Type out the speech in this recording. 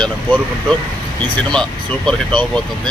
కోరుకుంటూ ఈ cinema super hit అవబోతుంది.